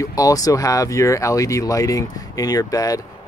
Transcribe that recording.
You also have your LED lighting in your bed.